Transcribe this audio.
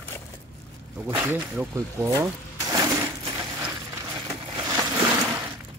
요것이 이렇게 있고.